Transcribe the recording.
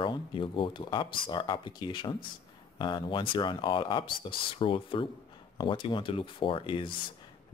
You go to apps or applications, and once you're on all apps, just scroll through, and what you want to look for is